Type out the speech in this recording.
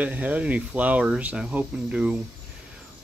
Had any flowers. I'm hoping to